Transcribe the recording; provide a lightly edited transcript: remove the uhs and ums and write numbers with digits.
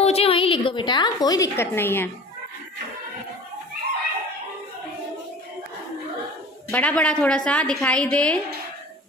सोचे वहीं लिख दो बेटा, कोई दिक्कत नहीं है। बड़ा बड़ा थोड़ा सा दिखाई दे।